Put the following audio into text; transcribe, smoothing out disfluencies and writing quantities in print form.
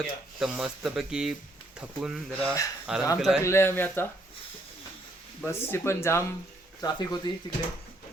तर मस्तपैकी थकून जरा आराम केलाय. जाम थकलेले आहे आम्ही आता. बसची पण जाम ट्रॅफिक होती तिकडे.